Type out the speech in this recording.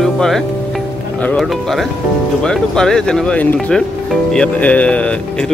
পাৰে আৰু পাৰে, ডুবাইতো পাৰে যেনিবা ইণ্টাৰনেট ইয়াত এইটো।